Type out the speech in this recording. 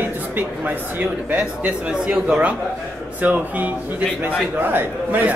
To speak to my CEO the best. That's my CEO Gaurang. So he just mentioned Gaurang. Hi, my name is